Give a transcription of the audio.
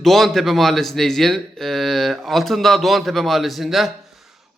Doğantepe Mahallesi'ndeyiz. Altındağ Doğantepe Mahallesi'nde.